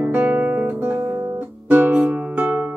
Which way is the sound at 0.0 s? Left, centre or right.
Right.